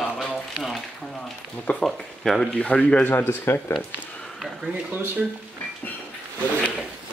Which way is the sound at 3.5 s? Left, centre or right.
Left.